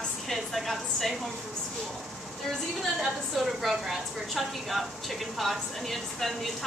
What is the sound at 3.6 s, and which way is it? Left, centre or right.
A woman's voice, centre.